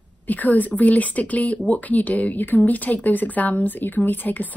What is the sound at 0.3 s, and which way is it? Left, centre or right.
Speech, left.